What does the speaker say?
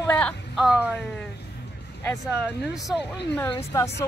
Vejr og altså nyde solen, hvis der er sol.